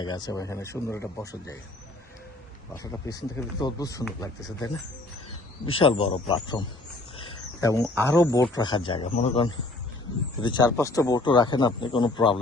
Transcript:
জায়গা আছে এবং এখানে সুন্দর একটা বসার জায়গা। বাসাটা পেছন থেকে দেখতে অদ্ভুত সুন্দর লাগতেছে, তাই না? বিশাল বড় প্ল্যাটফর্ম এবং আরও বোট রাখার জায়গা। মনে করেন যদি 4-5টা বোটও রাখেন আপনি, কোনো প্রবলেম।